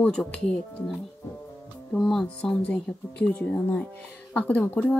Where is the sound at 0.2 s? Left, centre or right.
Centre.